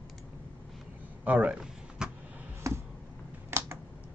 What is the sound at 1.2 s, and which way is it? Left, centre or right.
Speech, centre.